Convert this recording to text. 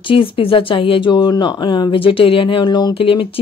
Cheese pizza चाहिए, जो vegetarian है उन लोगों के लिए मैं।